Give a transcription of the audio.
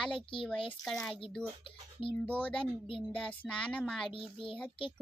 ಬಾಲಕಿ ವಯಸ್ಕಳಾಗಿದ್ದು ನಿಂಬೋದದಿಂದ ಸ್ನಾನ ಮಾಡಿ ದೇಹಕ್ಕೆ.